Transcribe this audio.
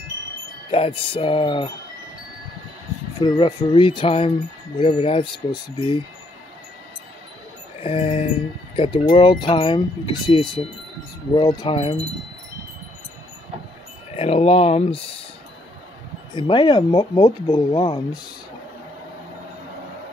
That's for the referee time, whatever that's supposed to be. And got the world time. You can see it's world time. And alarms. It might have multiple alarms.